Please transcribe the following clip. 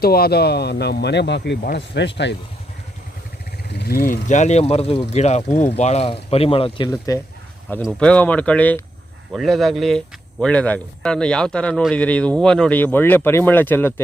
ವಾದ ನಮ್ಮ ಮನೆ ಬಾಗಿಲಿಗೆ ಭಾಳ ಶ್ರೇಷ್ಠ ಇದು. ಈ ಜಾಲಿಯ ಮರದ ಗಿಡ ಹೂವು ಭಾಳ ಪರಿಮಳ ಚೆಲ್ಲುತ್ತೆ. ಅದನ್ನು ಉಪಯೋಗ ಮಾಡ್ಕೊಳ್ಳಿ. ಒಳ್ಳೆಯದಾಗಲಿ, ಒಳ್ಳೆಯದಾಗಲಿ. ನಾನು ಯಾವ ಥರ ನೋಡಿದಿರಿ, ಇದು ಹೂವು ನೋಡಿ, ಒಳ್ಳೆ ಪರಿಮಳ ಚೆಲ್ಲುತ್ತೆ.